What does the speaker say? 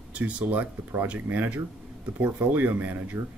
To select the project manager, the portfolio manager,